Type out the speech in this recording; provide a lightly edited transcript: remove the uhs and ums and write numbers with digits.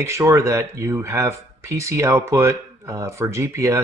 Make sure that you have PC output for GPS.